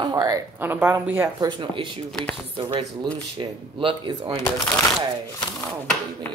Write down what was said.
Heart. On the bottom, we have personal issue reaches the resolution. Luck is on your side. Come on, believe in